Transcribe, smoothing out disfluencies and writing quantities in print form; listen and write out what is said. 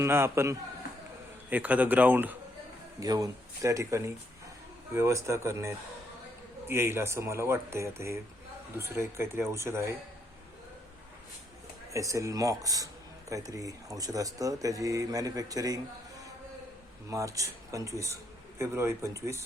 आपण एखादं ग्राउंड घेऊन त्या ठिकाणी व्यवस्था करण्यात येईल असं मला वाटतंय. आता हे दुसरं एक काहीतरी औषध आहे, SL मॉक्स काहीतरी औषध असतं. त्याची manufacturing March 25, February 25.